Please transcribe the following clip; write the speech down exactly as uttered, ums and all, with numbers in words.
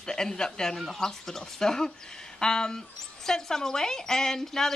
That ended up down in the hospital. So um, sent some away, and now